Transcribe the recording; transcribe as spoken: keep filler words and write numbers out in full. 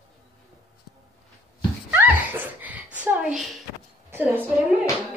Ah! Sorry. So that's what I'm wearing.